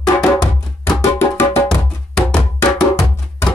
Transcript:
(no speech)